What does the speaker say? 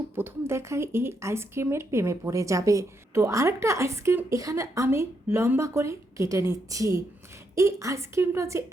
প্রথম দেখায় এই আইসক্রিমের প্রেমে পড়ে যাবে। তো আরেকটা আইসক্রিম এখানে আমি লম্বা করে কেটে নিচ্ছি। এই আইসক্রিমটা যে